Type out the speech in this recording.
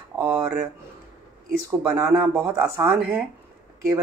और इसको बनाना बहुत आसान है। केवल।